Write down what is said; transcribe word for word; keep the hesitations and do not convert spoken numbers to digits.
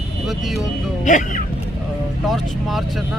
ಇವತ್ತು ಈ ಒಂದು ಟಾರ್ಚ್ ಮಾರ್ಚನ್ನು.